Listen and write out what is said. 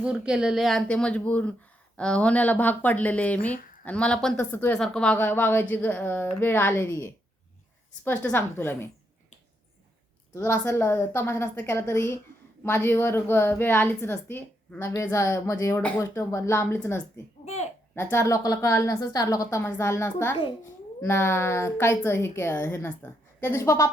मजबूर केलेले आहे आणि ते मजबूर होण्याला भाग पडलेले आहे मी. आणि मला पण तसं तुझ्यासारखं वागायची वेळ आलेली आहे. स्पष्ट सांगतो तुला मी. तू जर असं तमाशा नसता केला तरी माझीवर वेळ आलीच नसती ना. वेळ म्हणजे एवढं गोष्ट लांबलीच नसती ना. चार लोकांना कळालं नसतं, चार लोकांना तमाशा झाला नसता ना, काहीच हे नसतं. त्या दिवशी पप्पा.